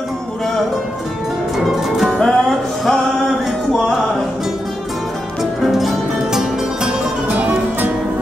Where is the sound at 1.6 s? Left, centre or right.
Centre.